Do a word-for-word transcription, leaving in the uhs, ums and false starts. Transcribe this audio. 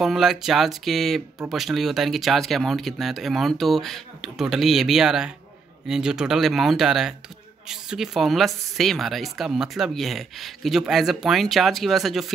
Formula charge के proportionally होता है, यानी कि चार्ज का अमाउंट कितना है, तो अमाउंट तो टोटली ये भी आ रहा है, यानी जो टोटल अमाउंट आ रहा है, तो चूँकि फार्मूला सेम आ रहा है, इसका मतलब ये है कि जो as a point charge की वजह से जो।